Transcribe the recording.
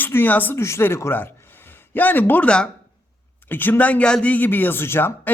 Dünyası düşleri kurar. Yani burada içimden geldiği gibi yazacağım.